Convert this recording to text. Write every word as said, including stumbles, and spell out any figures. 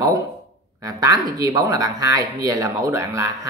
bốn, à, tám thì chia bốn là bằng hai, như vậy là mỗi đoạn là.